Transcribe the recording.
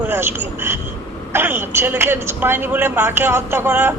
করে আসবে। ছেলেকে পায়নি বলে মাকে হত্যা করা।